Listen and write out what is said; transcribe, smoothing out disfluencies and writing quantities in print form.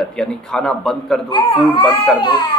यानी खाना बंद कर दो, फूड बंद कर दो।